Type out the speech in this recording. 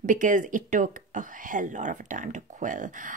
because it took a hell lot of time to quill.